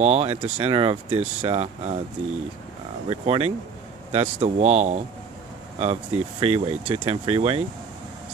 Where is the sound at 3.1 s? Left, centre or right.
Right.